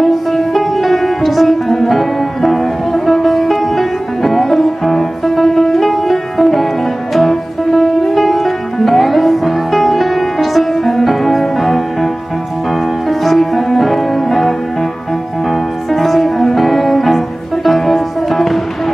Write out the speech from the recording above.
Just see.